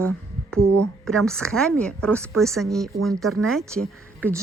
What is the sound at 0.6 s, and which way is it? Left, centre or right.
Speech, right.